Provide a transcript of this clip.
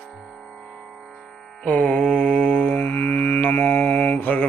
ഓം നമോ.